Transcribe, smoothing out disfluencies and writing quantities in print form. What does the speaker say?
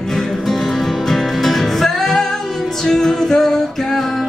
Fell into the